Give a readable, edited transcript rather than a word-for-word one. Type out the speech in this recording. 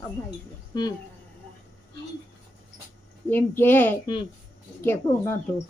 એમ કે કોણ હતું?